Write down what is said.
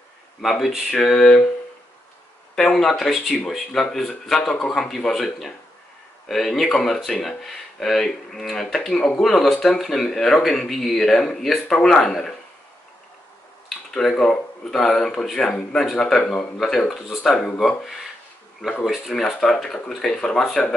Ma być pełna treściwość. Za to kocham piwo żytnie. Niekomercyjne. Takim ogólnodostępnym Roggenbierem jest Paulaner, którego znalazłem pod drzwiami. Będzie na pewno, dla tego, kto zostawił go, dla kogoś z Trójmiasta, taka krótka informacja.